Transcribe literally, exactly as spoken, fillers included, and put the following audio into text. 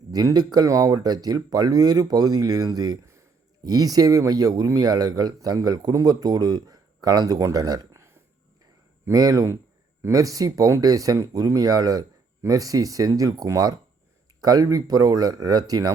திண்டுக்கல் மாவட்டத்தில் பல்வேறு பகுதியிலிருந்து இ சேவை மைய உரிமையாளர்கள் தங்கள் குடும்பத்தோடு கலந்து கொண்டனர். மேலும் மெர்சி பவுண்டேஷன் உரிமையாளர் மெர்சி செந்தில்குமார், கல்வி புரவலர் ரத்தினம்.